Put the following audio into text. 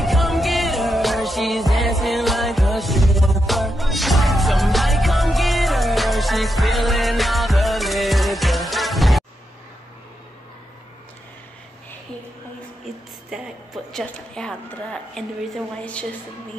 Come get her, she's dancing like a stripper. Somebody come get her, she's feeling all the liquor. Hey guys, it's Zach, but just Alejandra, and the reason why it's just me.